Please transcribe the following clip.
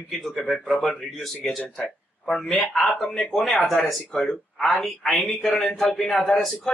કીધું કે ભાઈ, પ્રબળ રિડ્યુસિંગ એજન્ટ થાય. પણ મેં આ તમને કોને આધારે શીખવાડ્યું? આની આયનીકરણ એન્થાલ્પીના આધારે શીખવાડ્યું.